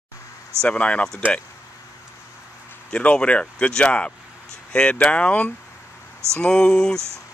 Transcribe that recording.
7-iron off the deck. Get it over there. Good job. Head down. Smooth.